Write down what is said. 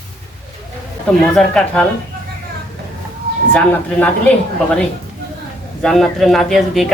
এত মজার কাঁঠাল জান্নাতরে না দিলে বাবারে, জান্নাতরে না দিয়ে যদি।